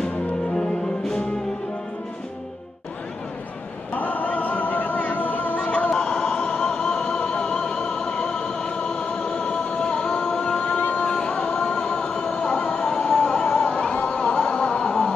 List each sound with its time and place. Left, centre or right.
3.9 s a sound: left
5.0 s music: left
5.7 s music: left
6.7 s music: left
10.3 s music: left
12.4 s train: left
13.2 s music: left
14.1 s a sound: left
14.4 s music: left